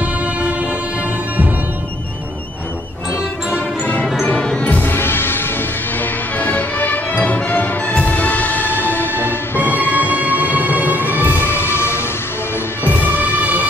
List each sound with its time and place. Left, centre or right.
0.0 s music: right
3.5 s music: left
4.2 s music: left
4.8 s music: left
9.7 s music: right
11.4 s music: left